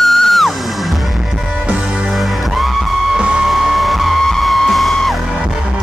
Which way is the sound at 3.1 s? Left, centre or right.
Centre.